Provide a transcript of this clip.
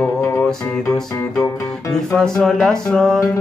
Si do si do mi fa sol la sol.